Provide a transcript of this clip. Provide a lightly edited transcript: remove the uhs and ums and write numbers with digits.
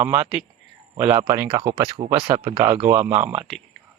Kamatik. Wala pa rin kakupas-kupas sa paggagawa mga kamatik.